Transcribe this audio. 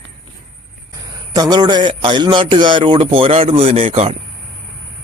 തങ്ങളുടെ അയൽനാട്ടുകാരോട് പോരാടുന്നതിനേക്കാൾ.